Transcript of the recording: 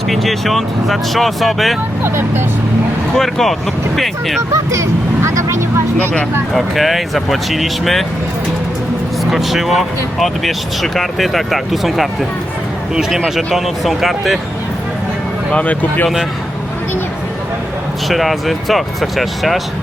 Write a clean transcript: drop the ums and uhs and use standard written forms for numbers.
50 za trzy osoby. Kodem też. QR kod, no pięknie. Kłopoty. A dobra, nieważne. Dobra, Nieważne. Okej, zapłaciliśmy. Skoczyło. Odbierz trzy karty. Tak, tu są karty. Tu już nie ma żetonów, są karty. Mamy kupione Mogę nie trzy razy. Co? Co chciałaś? Chciałaś?